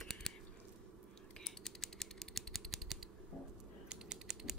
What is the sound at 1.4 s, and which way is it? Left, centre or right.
Mechanisms, centre.